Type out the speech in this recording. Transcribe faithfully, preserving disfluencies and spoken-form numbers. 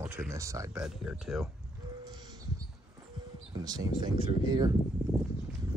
Mulch in this side bed here too. And the same thing through here.